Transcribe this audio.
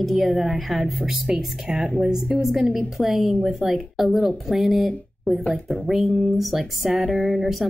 Idea that I had for Spacekat was it was going to be playing with like a little planet with like the rings, like Saturn or